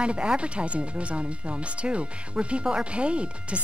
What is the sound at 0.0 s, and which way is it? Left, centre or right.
Speech, right.